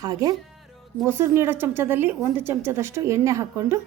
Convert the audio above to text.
ಹಾಗೆ ಮೊಸರು ನೀಡೋ ಚಮಚದಲ್ಲಿ 1 ಚಮಚದಷ್ಟು ಎಣ್ಣೆ ಹಾಕ್ಕೊಂಡು.